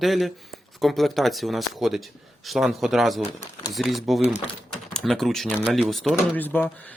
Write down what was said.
Моделі. В комплектацію у нас входить шланг одразу з різьбовим накрученням на ліву сторону різьба.